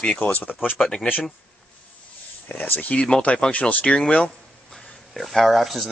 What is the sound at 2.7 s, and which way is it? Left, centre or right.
Speech, left.